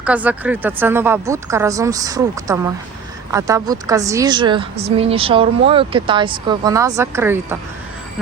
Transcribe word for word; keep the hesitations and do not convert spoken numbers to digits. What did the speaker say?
Будка закрита, це нова будка разом з фруктами. А та будка з їжею, з міні-шаурмою китайською, вона закрита.